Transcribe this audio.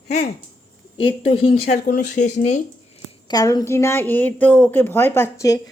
হ্যাঁ, এর তো হিংসার কোনো শেষ নেই, কারণ কি না এ তো ওকে ভয় পাচ্ছে।